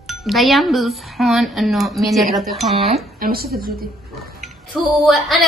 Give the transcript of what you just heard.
بين بالصحون انه مين الربحان. أنا ما شفت جودي. أنا.